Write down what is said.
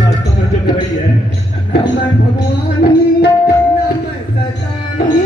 रास्ता में जो कराई है। ना मैं भगवान हूँ ना मैं शैतान हूँ।